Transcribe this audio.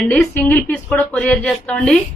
అండి. Single piece కూడా courier చేస్తామండి.